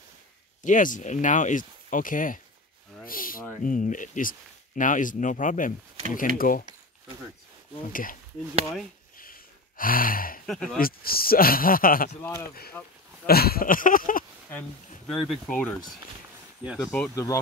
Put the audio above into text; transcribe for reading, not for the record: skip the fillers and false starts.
Yes, now it's okay. All right. All right. It's now is no problem. You can go. Perfect. Well, Okay. enjoy. It's There's a lot of up, up, up, up, up. And very big boulders. Yes. The rock.